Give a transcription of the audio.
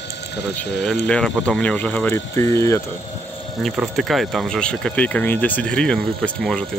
Короче, Лера потом мне уже говорит, ты это, не провтыкай, там же копейками и 10 гривен выпасть может.